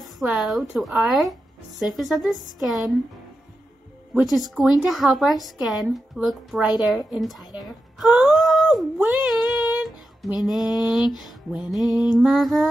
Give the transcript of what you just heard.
Flow to our surface of the skin, which is going to help our skin look brighter and tighter. Oh, win! Winning, winning my.